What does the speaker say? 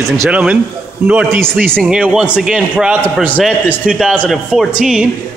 Ladies and gentlemen, Northeast Leasing here once again, proud to present this 2014